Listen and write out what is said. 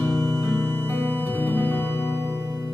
(no speech)